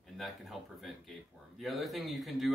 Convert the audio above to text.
and that can help prevent gapeworm. The other thing you can do